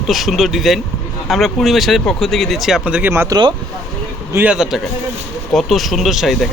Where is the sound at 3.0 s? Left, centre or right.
Right.